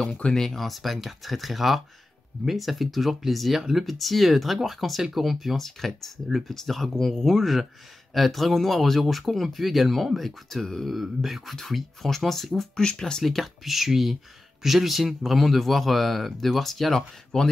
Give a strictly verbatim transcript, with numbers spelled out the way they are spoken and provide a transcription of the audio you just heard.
On connaît, hein, c'est pas une carte très très rare, mais ça fait toujours plaisir. Le petit euh, dragon arc-en-ciel corrompu en secret, le petit dragon rouge, euh, dragon noir aux yeux rouges corrompu également. Bah écoute, euh, bah écoute, oui, franchement c'est ouf. Plus je place les cartes, plus je suis, plus j'hallucine vraiment de voir, euh, de voir ce qu'il y a. Alors, vous vous rendez